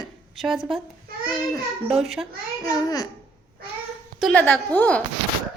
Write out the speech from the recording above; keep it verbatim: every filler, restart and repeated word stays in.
शेवाचा भात, डोसा तुला दाखवू.